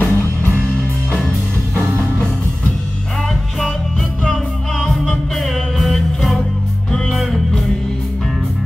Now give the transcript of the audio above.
I cut the throat on my billy goat and let it bleed.